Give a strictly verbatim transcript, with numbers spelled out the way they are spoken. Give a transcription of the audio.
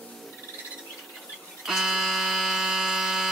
(no speech)